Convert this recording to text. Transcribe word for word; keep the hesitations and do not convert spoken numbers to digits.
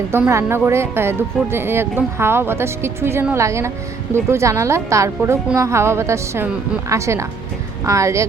একদম রান্নাঘরে দুপুর একদম হাওয়া বাতাস কিছুই যেন লাগে না। দুটো জানালা, তারপরেও কোনো হাওয়া বাতাস আসে না। আর।